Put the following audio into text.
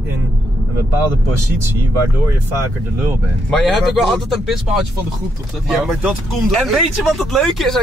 In een bepaalde positie waardoor je vaker de lul bent. Maar je hebt ook wel altijd een pispaaltje van de groep, toch? Zeg maar. Ja, maar dat komt En weet je wat het leuke is aan